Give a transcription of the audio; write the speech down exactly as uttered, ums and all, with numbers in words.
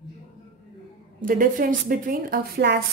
The difference between a flaccid